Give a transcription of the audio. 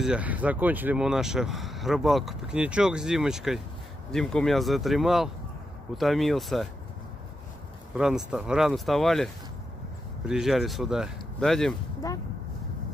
Друзья, закончили мы нашу рыбалку, пикничок с Димочкой. Димка у меня затремал, утомился. Рано вставали, приезжали сюда. Да, Дим? Да.